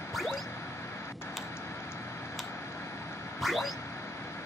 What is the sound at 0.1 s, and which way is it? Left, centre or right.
Music, centre.